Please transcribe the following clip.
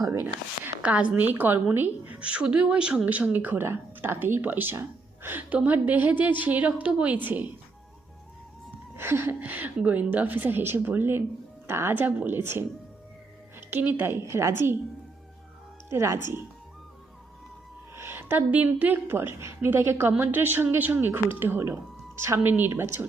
হবে না। কাজ নেই, কর্ম নেই, শুধুই ওই সঙ্গে সঙ্গে ঘোরা, তাতেই পয়সা। তোমার দেহে যে সেই রক্ত বইছে। গোয়েন্দা অফিসার হেসে বললেন, তা যা বলেছেন। কি নিতাই, রাজি? রাজি। তার দিন দুয়েক পর নিতাইকে কমান্ডারের সঙ্গে সঙ্গে ঘুরতে হলো। সামনে নির্বাচন।